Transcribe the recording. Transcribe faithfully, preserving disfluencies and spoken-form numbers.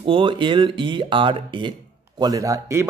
O L E R A, cholera. এই।